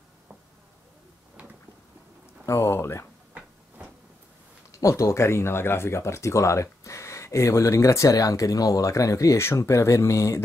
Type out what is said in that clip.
Ole. Molto carina la grafica particolare. E voglio ringraziare anche di nuovo la Cranio Creation per avermi